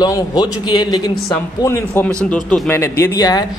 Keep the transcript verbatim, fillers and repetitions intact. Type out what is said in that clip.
Long हो चुकी है, लेकिन संपूर्ण इन्फॉर्मेशन दोस्तों मैंने दे दिया है।